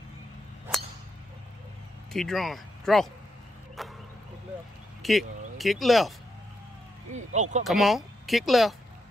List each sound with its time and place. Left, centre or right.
2.1 s speech: centre
3.8 s a sound: centre
5.0 s speech: centre
7.3 s speech: centre
7.6 s speech: centre